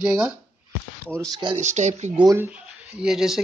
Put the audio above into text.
और उसके बाद इस टाइप की गोल ये जैसे।